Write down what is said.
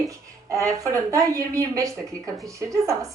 Fırında 20-25 dakika pişireceğiz ama.